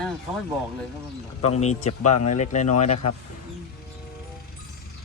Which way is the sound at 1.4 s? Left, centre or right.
Centre.